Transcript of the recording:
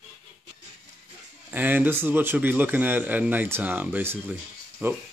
And this is what you'll be looking at at nighttime, basically. Oh.